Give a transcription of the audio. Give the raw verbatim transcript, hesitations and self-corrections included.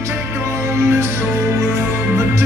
Take on this old world, but.